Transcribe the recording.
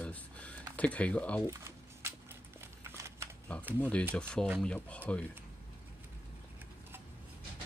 剔起個鈎。嗱，咁我哋就放入去。